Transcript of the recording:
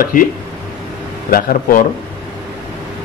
রাখি। রাখার পর।